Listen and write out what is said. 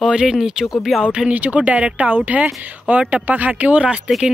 और ये नीचे को भी आउट है, नीचे को डायरेक्ट आउट है और टप्पा खा के वो रास्ते के।